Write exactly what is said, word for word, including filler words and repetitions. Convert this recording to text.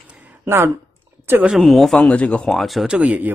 那这个是魔方的这个滑车，这个也也。